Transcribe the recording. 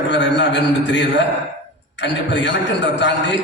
வேற என்ன வேணும்னு தெரியல. கண்டிப்பாக எனக்குன்ற தாண்டி.